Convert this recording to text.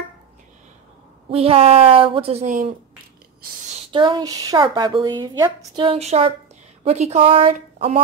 We have, what's his name? Sterling Sharpe, I believe. Yep, Sterling Sharpe, rookie card.